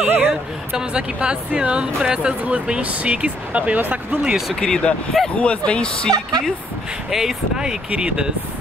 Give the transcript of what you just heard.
Estamos aqui passeando por essas ruas bem chiques. Apanhou o saco do lixo, querida. Ruas bem chiques. É isso daí, queridas.